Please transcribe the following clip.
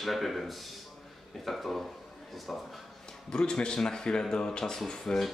Lepiej, więc niech tak to zostawmy. Wróćmy jeszcze na chwilę do czasów.